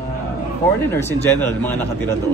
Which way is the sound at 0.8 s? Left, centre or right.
Centre.